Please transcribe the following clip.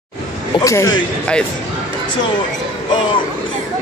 Okay. So,